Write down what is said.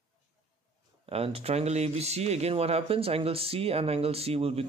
And triangle ABC, again what happens? Angle C and angle C will be